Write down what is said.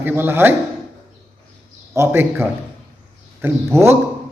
বলা হয় অপেক্ষক। তাহলে ভোগ।